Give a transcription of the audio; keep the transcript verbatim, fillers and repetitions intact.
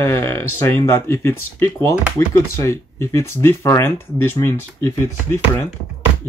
Uh, saying that if it's equal, we could say if it's different, this means if it's different,